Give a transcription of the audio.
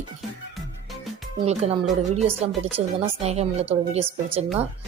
உங்களுக்கு நம்மளோட வீடியோஸ்லாம் பிடிச்சிருந்ததுன்னா, ஸ்நேகம் இல்லத்தோட வீடியோஸ் பிடிச்சிருந்தா.